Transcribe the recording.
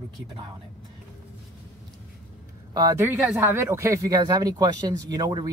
Keep an eye on it. There you guys have it. Okay, if you guys have any questions, you know where to reach.